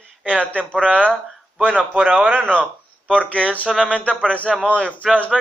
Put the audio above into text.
en la temporada. Bueno, por ahora no, porque él solamente aparece a modo de flashback.